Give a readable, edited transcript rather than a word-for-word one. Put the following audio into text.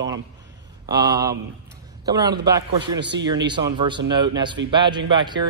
On them. Coming around to the back, of course, you're going to see your Nissan Versa Note and SV badging back here.